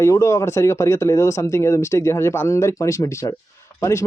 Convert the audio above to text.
ఎవడో ఒకటి సరిగా పరిగెత్తలేదు, ఏదో సంథింగ్ ఏదో మిస్టేక్ చేశాడు చెప్పి అందరికి పనిష్మెంట్ ఇచ్చాడు. పనిష్మెంట్.